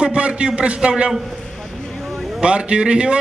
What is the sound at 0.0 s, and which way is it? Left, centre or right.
A man's voice, right.